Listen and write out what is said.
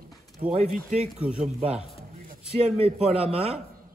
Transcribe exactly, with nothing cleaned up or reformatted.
Pour éviter que je me barre. Si elle met pas la main,